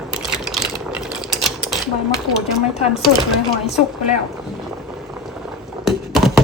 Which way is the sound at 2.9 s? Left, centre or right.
Centre.